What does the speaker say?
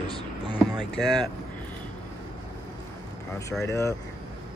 Just boom like that. Pops right up.